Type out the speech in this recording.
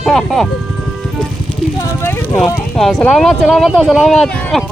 Salamat, salamat to, salamat.